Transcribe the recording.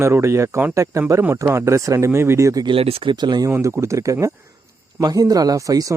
ஓனருடைய contact number மற்றும் address ரெண்டுமே வீடியோக்கு கீழே டிஸ்கிரிப்ஷன்லையும் வந்து கொடுத்துருக்காங்க. மஹிந்திரால 5